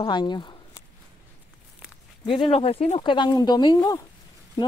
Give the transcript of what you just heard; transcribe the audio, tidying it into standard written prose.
Años. Vienen los vecinos, quedan un domingo. No.